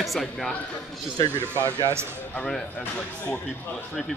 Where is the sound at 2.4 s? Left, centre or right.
Centre.